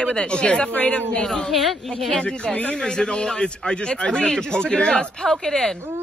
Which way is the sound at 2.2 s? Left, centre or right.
Left.